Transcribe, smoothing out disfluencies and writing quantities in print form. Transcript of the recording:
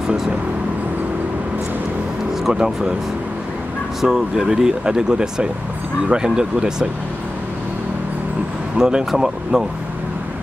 First, yeah. Squat down first. So get ready, either go that side, right-handed go that side. No, then come up, no.